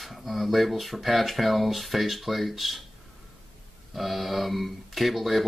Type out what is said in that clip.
Labels for patch panels, faceplates, cable labels.